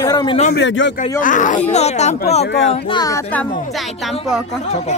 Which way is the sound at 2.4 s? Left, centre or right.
Left.